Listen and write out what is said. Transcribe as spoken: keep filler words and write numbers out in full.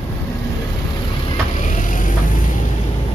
(no speech)